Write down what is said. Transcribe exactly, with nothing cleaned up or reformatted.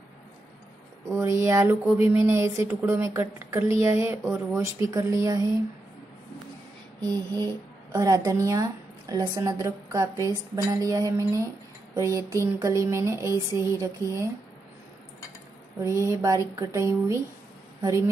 और ये आलू को भी मैंने ऐसे टुकड़ों में कट कर लिया है और वॉश भी कर लिया है। ये है हरा धनिया, लहसुन अदरक का पेस्ट बना लिया है मैंने। और ये तीन कली मैंने ऐसे ही रखी है। और ये है बारीक कटाई हुई हरी मिर्च।